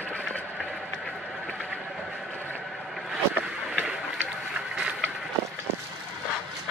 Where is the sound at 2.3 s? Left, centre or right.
Left.